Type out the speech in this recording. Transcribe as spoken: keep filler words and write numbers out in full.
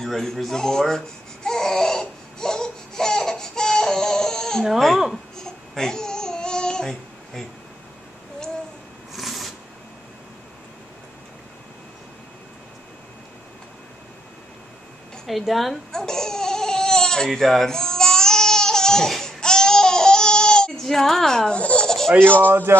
You ready for some more? No. Hey. Hey. Hey. Hey. Are you done? Are you done? Good job. Are you all done?